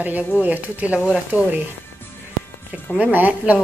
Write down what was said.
Gli auguri a tutti i lavoratori che come me lavorano.